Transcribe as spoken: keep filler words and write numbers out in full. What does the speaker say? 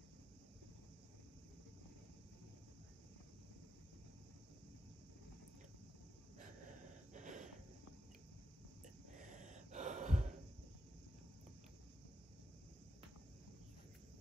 (no speech)